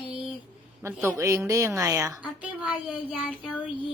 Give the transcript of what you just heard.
มันตกเองได้ยังไงอะ เอาที่พยายามจะ